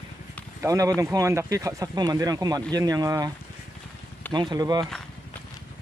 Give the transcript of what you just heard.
Da·onaba dongko anga indake ka·sagipa manderangko man·gen ine anga mamung saloba.